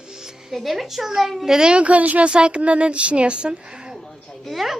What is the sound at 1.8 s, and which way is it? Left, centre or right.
Speech, right.